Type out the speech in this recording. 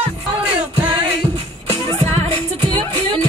Little thing. You decided to dip.